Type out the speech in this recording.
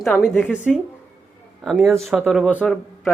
আমি দেখেছি, আমি আজ 17 বছর।